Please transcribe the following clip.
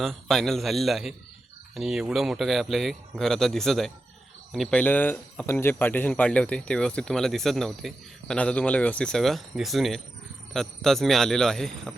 Final झालेलं आहे आणि एवढं मोठं काय आपलं हे घर आता दिसत आहे. आणि पहिलं आपण जे पार्टेशन पाडले होते ते व्यवस्थित तुम्हाला दिसत नव्हते, पण आता तुम्हाला व्यवस्थित सगळं दिसून येईल. तर आत्ताच मी आलेलो आहे.